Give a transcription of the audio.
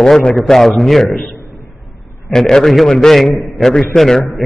Lord is like 1,000 years. And every human being, every sinner,